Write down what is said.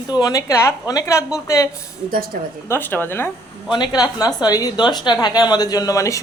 কিন্তু অনেক রাত, অনেক রাত বলতে 10টা বাজে। 10টা বাজে না, অনেক রাত না, সরি, 10টা ঢাকায় আমাদের জন্য মানে।